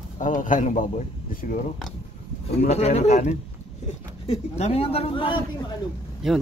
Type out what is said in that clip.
Ah, kakain ng baboy? Di siguro. Huwag mo na kaya ng kanin. Dami nga dalawang baboy. Yun.